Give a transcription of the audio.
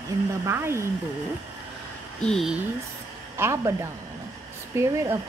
In the Bible is Abaddon, spirit of